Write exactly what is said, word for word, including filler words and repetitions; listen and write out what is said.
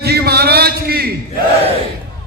जी महाराज की.